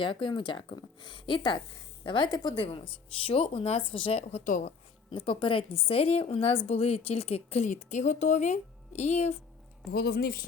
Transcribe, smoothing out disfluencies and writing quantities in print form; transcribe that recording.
Дякуємо, дякуємо. І так, давайте подивимось, що у нас вже готово. В попередній серії у нас були тільки клітки готові і головний вхід.